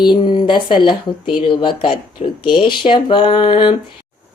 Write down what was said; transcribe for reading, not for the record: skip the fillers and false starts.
ಇಂದ ಸಲಹುತ್ತಿರುವ ಕರ್ತೃ ಕೇಶವ.